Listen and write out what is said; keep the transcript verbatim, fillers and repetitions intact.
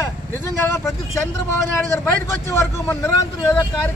నిజంగా ప్రతి చంద్రబాబు నాయుడు గారు బయటకు వచ్చే వరకు మన నిరంతరం ఏదో కార్యక్రమం.